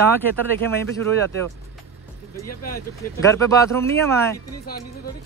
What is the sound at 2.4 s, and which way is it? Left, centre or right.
Speech, left.